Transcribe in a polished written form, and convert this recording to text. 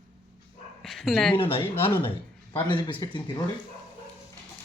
ನೀನು ನಾಯಿ, ನಾನು ನಾಯಿ. ಪಾರ್ಲೆಜಿ ಬಿಸ್ಕೆಟ್ ತಿಂತೀನಿ ನೋಡಿ.